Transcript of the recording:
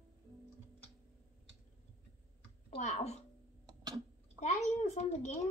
Wow. Is that even from the game?